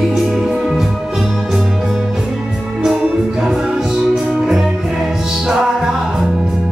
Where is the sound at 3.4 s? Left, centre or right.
Centre.